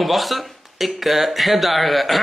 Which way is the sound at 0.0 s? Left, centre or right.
Centre.